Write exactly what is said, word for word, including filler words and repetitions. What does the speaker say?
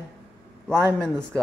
Lime in the sky.